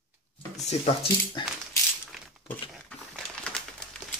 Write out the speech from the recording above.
C'est parti. Donc,